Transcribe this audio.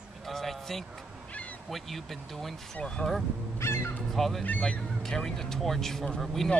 Because I think what you've been doing for her, call it like carrying the torch for her. We know.